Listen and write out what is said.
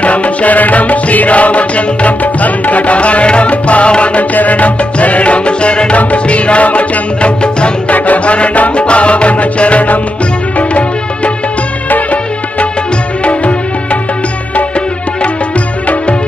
శరణం శ్రీరామచంద్రం సంకటహరణం పావన చరణం శరణం శరణం శ్రీరామచంద్రం సంకటహరణం పావన చరణం.